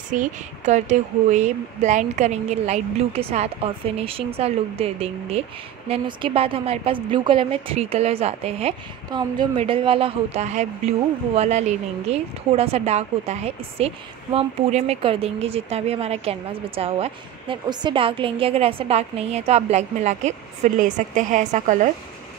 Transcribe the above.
से करते हुए ब्लेंड करेंगे लाइट ब्लू के साथ और फिनिशिंग सा लुक दे देंगे। Then उसके बाद हमारे पास ब्लू कलर में 3 कलर्स आते हैं, तो हम जो मिडल वाला होता है ब्लू वो वाला ले लेंगे, थोड़ा सा डार्क होता है इससे, वो हम पूरे में कर देंगे जितना भी हमारा कैनवास बचा हुआ है। Then उससे डार्क लेंगे, अगर ऐसा डार्क नहीं है तो आप ब्लैक मिला के फिर ले सकते हैं ऐसा कलर।